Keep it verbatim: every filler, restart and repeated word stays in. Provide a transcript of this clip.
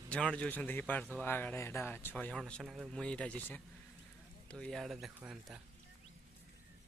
ଜଣ ଯାଉଛନ୍, ଦେଖିପାରୁଥିବ ଆଗାଡ଼େ ଏଟା ଛଅ ଜଣ ଅଛନ୍ ଆରୁ ମୁଇଁ ଏଇଟା ଯାଉଛେଁ। ତ ଇଆଡ଼େ ଦେଖ ଏନ୍ତା।